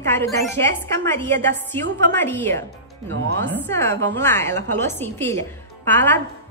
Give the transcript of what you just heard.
Da Jéssica Maria da Silva Maria. Nossa, vamos lá. Ela falou assim, filha, fala.